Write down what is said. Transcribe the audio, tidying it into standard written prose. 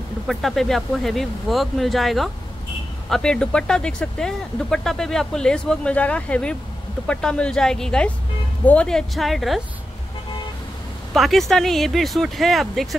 दुपट्टा पे भी आपको हैवी वर्क मिल जाएगा। आप ये दुपट्टा देख सकते हैं, दुपट्टा पे भी आपको लेस वर्क मिल जाएगा, हैवी दुपट्टा मिल जाएगी गाइस। बहुत ही अच्छा है ड्रेस। पाकिस्तानी ये भी सूट है, आप देख सकते।